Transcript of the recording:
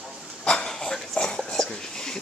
That's good.